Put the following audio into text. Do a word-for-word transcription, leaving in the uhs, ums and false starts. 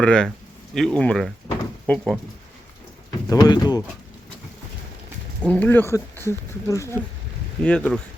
Умре. І умре. Опа. Давай удвох. Бляха, ти, ти просто є трохи.